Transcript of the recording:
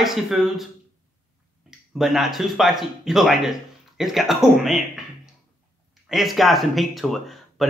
Spicy foods, but not too spicy, you'll like this. It's got, oh man, it's got some heat to it. But